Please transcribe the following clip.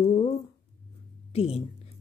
2 3।